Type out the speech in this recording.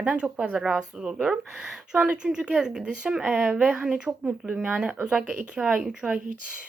Çok fazla rahatsız oluyorum. Şu anda üçüncü kez gidişim ve hani çok mutluyum yani özellikle 2 ay 3 ay hiç.